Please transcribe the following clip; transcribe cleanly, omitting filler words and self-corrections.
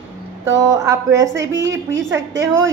तो आप वैसे भी पी सकते हो।